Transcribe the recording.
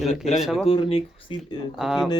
Drewniany kurnik, A